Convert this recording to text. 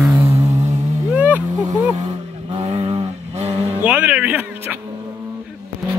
¡Madre mía!